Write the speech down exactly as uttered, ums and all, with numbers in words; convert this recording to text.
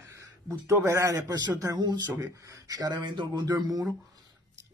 Buttò per aria il professor D'Acunzo che scaraventò contro il muro.